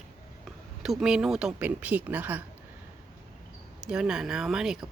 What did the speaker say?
ทุกเมนูต้องเป็นพริกนะคะ เดี๋ยวหน้าหนาวมานี่ก็